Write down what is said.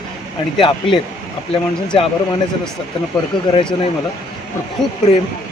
आणि ते आपले आहेत. आपल्या माणसांचे आभार मानायचे नसतात, त्यांना परकं करायचं नाही मला, पण खूप प्रेम.